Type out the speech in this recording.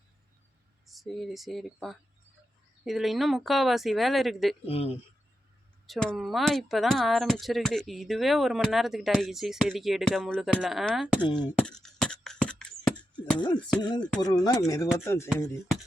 சரி சரிப்பா. இதில் இன்னும் முக்கால்வாசி வேலை இருக்குது. ம். சும்மா இப்போ தான் ஆரம்பிச்சிருக்குது. இதுவே ஒரு மணி நேரத்துக்கிட்ட ஆகிடுச்சு செதுக்கி எடுக்க முழுக்கல்ல. ஆ. ம். இதெல்லாம் சின்ன பொருள்னால் மெதுவாக தான் செய்ய முடியும்.